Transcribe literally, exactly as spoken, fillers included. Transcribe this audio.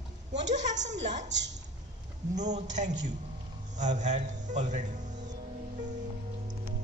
Won't you have some lunch? No, thank you. I've had already.